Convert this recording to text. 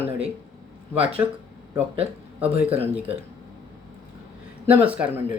रानडे, वाचक डॉक्टर अभय करंदीकर. नमस्कार मंडळी.